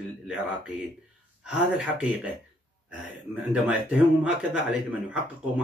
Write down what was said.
العراقيين. هذا الحقيقة. عندما يتهمهم هكذا عليهم أن يحققوا.